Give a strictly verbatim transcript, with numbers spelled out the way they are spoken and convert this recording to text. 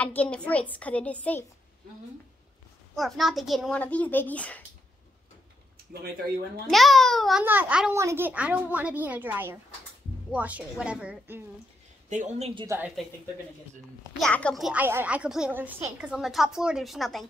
I'd get in the fridge because it is safe. Mm-hmm. Or if not, they get in one of these babies. You want me to throw you in one? No, I'm not. I don't want to get. I don't want to be in a dryer, washer, whatever. Mm. They only do that if they think they're gonna get in. Yeah, I complete. I I, I completely understand because on the top floor there's nothing.